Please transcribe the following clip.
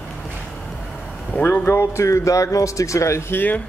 We'll go to diagnostics right here.